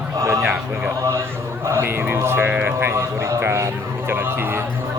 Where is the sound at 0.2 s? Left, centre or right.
Right.